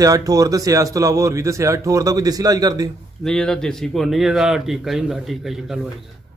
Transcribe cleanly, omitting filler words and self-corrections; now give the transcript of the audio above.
ٹھور دسیا، اس توں علاوہ ہور وی دسیا۔ ٹھور دا کوئی دیسی علاج کردے ہو؟ نہیں، ایہدا دیسی کوئی نہیں، ایہدا ٹیکا ہی ہوندا، ٹیکا شیکا لوائی دا۔